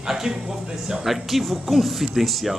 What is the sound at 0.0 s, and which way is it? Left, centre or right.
Speech, centre.